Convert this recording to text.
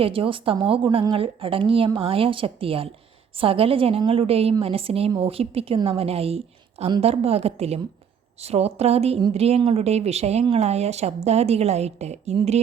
രജോസ്തമോ ഗുണങ്ങൾ അടങ്ങിയ മായാശക്തിയാൽ സകല ജനങ്ങളുടെയും മനസ്സിനെ മോഹിപ്പിക്കുന്നവനായി അന്തർഭാഗത്തിലും ശ്രോത്രാദി ഇന്ദ്രിയങ്ങളുടെ വിഷയങ്ങളായ ശബ്ദാദികളായിട്ട്.